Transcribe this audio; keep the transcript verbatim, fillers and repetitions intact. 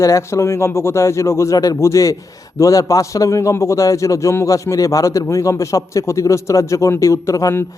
এক সালে ভূমিকম্প কোথায় হয়েছিল? গুজরাটের ভুজে। দু হাজার পাঁচ সালে ভূমিকম্প কোথায় হয়েছিল? জম্মু কাশ্মীরে। ভারতের ভূমিকম্পে সবচেয়ে ক্ষতিগ্রস্ত রাজ্য কোনটি? উত্তরাখণ্ড।